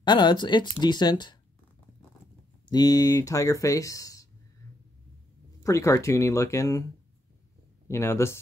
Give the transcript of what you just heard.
I don't know, it's decent. The Tigerface, pretty cartoony looking. You know, this